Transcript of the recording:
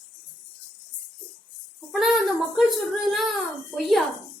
அப்பனா அந்த மக்கள் சொல்றதெல்லாம் பொய்யா?